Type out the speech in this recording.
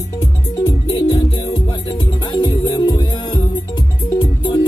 Nĩtate ũkwata ndimba nĩw'e mũyo. One.